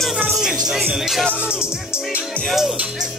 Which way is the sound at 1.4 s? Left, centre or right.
Right.